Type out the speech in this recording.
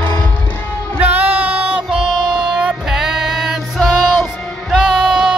No more pencils. No.